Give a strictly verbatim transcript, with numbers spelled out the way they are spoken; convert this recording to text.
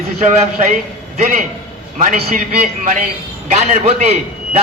বিশিষ্ট ব্যবসায়ী, যিনি মানে শিল্পী, মানে গানের প্রতি।